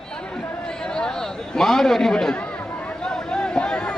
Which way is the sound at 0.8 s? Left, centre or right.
Centre.